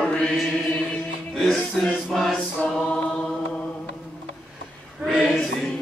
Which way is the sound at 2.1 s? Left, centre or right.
Centre.